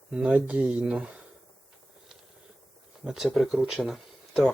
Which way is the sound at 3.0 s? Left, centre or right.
Centre.